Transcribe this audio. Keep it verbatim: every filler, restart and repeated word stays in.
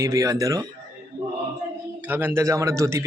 ભાઈ અંદર હો. કારણ કે અંદર જવા માટે ધોતી.